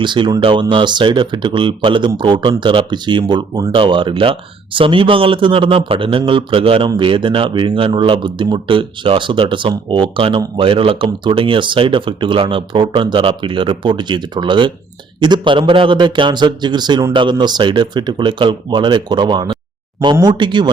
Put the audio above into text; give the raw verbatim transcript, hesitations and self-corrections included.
ചികിത്സയിലുണ്ടാവുന്ന side എഫക്റ്റുകളിൽ പലതും proton therapy ചെയ്യുമ്പോൾ ഉണ്ടാവാറില്ല. സമീപകാലത്ത് നടന്ന പഠനങ്ങൾ പ്രകാരം വേദന, വിഴുങ്ങാനുള്ള ബുദ്ധിമുട്ട്, ശ്വാസതടസ്സം, ഓക്കാനം, വയറിളക്കം തുടങ്ങിയ സൈഡ് എഫക്റ്റുകളാണ് പ്രോട്ടോൺ തെറാപ്പിയിൽ റിപ്പോർട്ട് ചെയ്തിട്ടുള്ളത്. ഇത് പരമ്പരാഗത ക്യാൻസർ ചികിത്സയിലുണ്ടാകുന്ന സൈഡ് എഫക്റ്റുകളേക്കാൾ വളരെ കുറവാണ്. മമ്മൂട്ടിക്ക്.